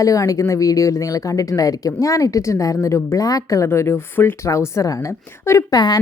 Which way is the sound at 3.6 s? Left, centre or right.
Left.